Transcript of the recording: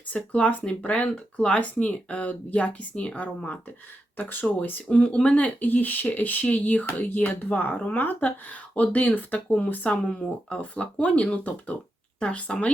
Це класний бренд, класні, якісні аромати. Так що ось, у мене ще їх є два аромата. Один в такому самому флаконі, ну, тобто та ж сама.